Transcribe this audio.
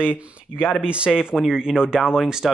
You got to be safe when you're, downloading stuff.